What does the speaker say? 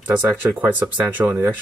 That's actually quite substantial, and it actually